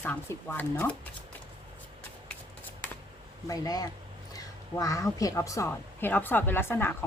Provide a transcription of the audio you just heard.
30 วันเนาะ ใบแรก ว้าว Page of Swords Page of Swords เป็นลักษณะของ